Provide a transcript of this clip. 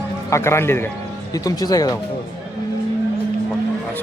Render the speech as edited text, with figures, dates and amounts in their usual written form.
11 आणले काय? ही तुमचीच आहे का जाऊ?